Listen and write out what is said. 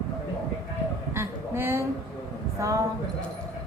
อ่ะหนึ่งสอง